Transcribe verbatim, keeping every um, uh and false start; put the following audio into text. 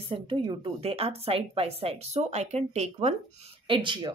To U two, they are side by side. So I can take one edge here.